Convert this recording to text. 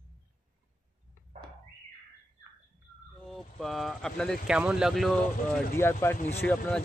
তো আপনাদের কেমন লাগলো ডিয়ার পার্ক নিশ্চয়ই আপনারা।